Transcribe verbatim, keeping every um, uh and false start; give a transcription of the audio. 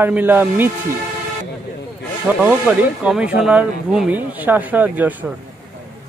শারমিলা মিথি, সহকারী কমিশনার ভূমি, শার্শা, যশোর।